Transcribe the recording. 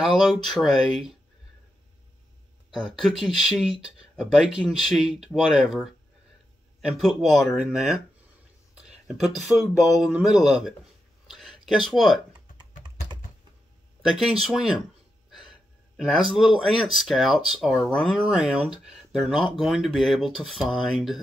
Shallow tray, a cookie sheet, a baking sheet, whatever, and put water in that and put the food bowl in the middle of it. Guess what? They can't swim. And as the little ant scouts are running around, they're not going to be able to find